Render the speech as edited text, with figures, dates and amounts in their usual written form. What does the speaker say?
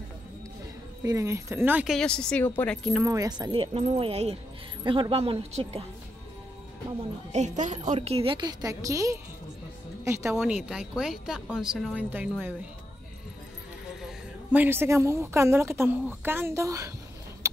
Miren esto. No, es que yo sí sigo por aquí, no me voy a salir, no me voy a ir. Mejor vámonos, chicas. Vámonos. Esta orquídea que está aquí está bonita y cuesta 11.99. Bueno, sigamos buscando lo que estamos buscando.